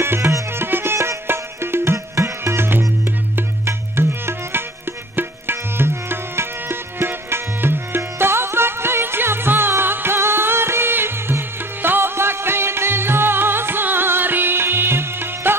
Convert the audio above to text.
توبہ کئی جفاکاری، توبہ کئی دل آزاری،